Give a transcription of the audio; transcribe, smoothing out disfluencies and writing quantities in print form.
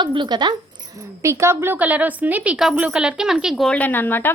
Blue కదా, peacock blue colour వస్తుంది. Peacock blue colour కి మనకి గోల్డెన్ అనమాట.